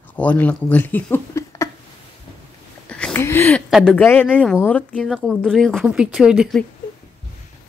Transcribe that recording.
Ako ano lang ko galingon. Kadugayan na niya, mahurot gid ako diri akong picture diri.